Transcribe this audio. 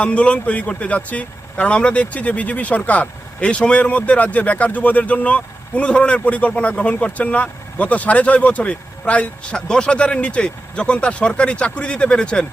আন্দোলন তৈরি করতে যাচ্ছি, কারণ আমরা দেখছি যে বিজেপি সরকার এই সময়ের মধ্যে রাজ্যে বেকার যুবদের জন্য কোনো ধরনের পরিকল্পনা গ্রহণ করছেন না। গত 6.5 বছরে প্রায় 10,000-এর নিচে যখন তার সরকারি চাকরি দিতে পেরেছেন।